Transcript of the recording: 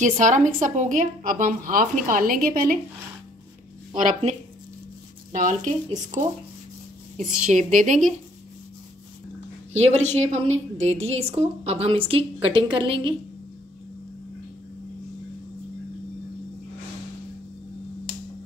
ये सारा मिक्सअप हो गया। अब हम हाफ निकाल लेंगे पहले और अपने डाल के इसको इस शेप दे देंगे। ये वाली शेप हमने दे दी है इसको। अब हम इसकी कटिंग कर लेंगे।